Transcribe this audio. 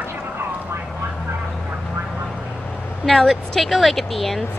Now let's take a look at the inside.